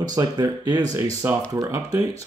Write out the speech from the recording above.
Looks like there is a software update. So